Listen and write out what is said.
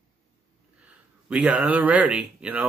We got another rarity, you know.